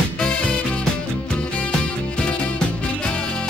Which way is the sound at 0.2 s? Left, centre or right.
Centre.